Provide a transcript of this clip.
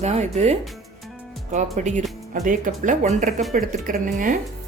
தான் இது காப்படி. அதே கப்பில் 1.5 கப் எடுத்துருக்கிறேனுங்க.